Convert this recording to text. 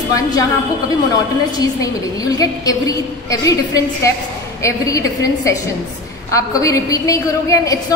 One जहां आपको कभी मोनोटोनस चीज़ नहीं मिलेगी। You will get every different steps, every different sessions. आप कभी रिपीट नहीं करोगे and it's.